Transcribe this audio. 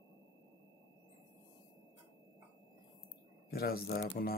Biraz daha buna.